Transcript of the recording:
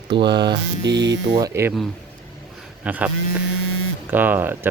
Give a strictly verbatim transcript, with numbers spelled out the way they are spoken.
ตัว D ตัว M นะครับ ก็จะ